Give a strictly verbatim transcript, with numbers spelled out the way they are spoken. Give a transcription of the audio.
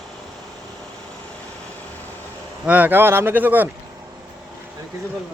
হ্যাঁ, কেমন আপনি কিছু কন? আমি কিছু বলবো।